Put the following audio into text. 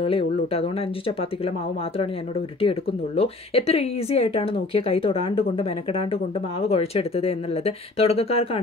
ഉള്ളൂ കേട്ടോ. അതുകൊണ്ട് 5 ചപ്പാത്തിക്കുള്ള മാവ് മാത്രമാണ് ഞാനിവിടെ ഉരുട്ടിയെടുക്കുന്നുള്ളൂ. എത്ര ഈസി ആയിട്ടാണ് നോക്കിയ കൈ തൊടാണ്ട് കൊണ്ട് മെനക്കെടാണ്ട് കൊണ്ട് മാവ് കുഴച്ചെടുത്തത് എന്നുള്ളത്. തുടക്കക്കാർക്കാണ്.